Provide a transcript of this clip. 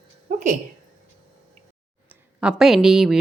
okay, അപ്പോൾ എന്റെ ഈ